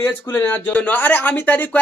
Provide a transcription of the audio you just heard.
Page খুলে নেওয়ার জন্য। আরে আমি তারই।